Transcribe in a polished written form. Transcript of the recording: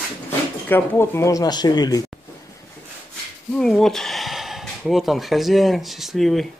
Капот можно шевелить. Ну вот, вот он хозяин счастливый.